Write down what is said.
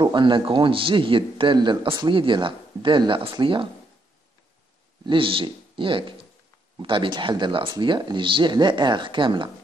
أن grand G هي الدالة الأصلية ديالها، دالة أصلية ل g، ياك؟ بطبيعة الحال دالة أصلية ل g على R كاملة.